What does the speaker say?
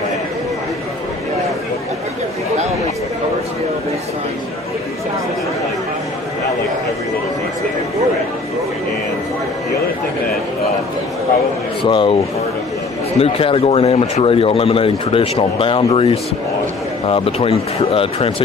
So, new category in amateur radio, eliminating traditional boundaries between transceivers.